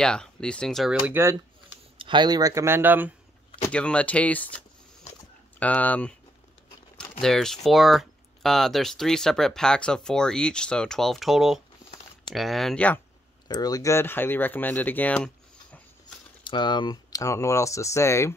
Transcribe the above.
Yeah, these things are really good. Highly recommend them. Give them a taste. There's three separate packs of four each, so 12 total. And yeah, they're really good. Highly recommend it again. I don't know what else to say.